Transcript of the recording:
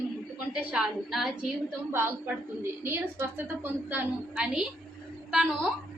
ముట్టుకుంటే చాలు, నా జీవితం బాగుపడుతుంది, నేను స్వస్థత పొందుతాను అని తను.